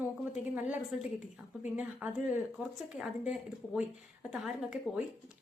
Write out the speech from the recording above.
നോക്കുമ്പോഴത്തേക്കും നല്ല റിസൾട്ട് കിട്ടി. അപ്പോൾ പിന്നെ അത് കുറച്ചൊക്കെ അതിന്റെ ഇത് പോയി, ആ താരനൊക്കെ പോയി.